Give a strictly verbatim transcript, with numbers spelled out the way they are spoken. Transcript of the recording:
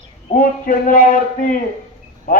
Booth केंद्रावरती.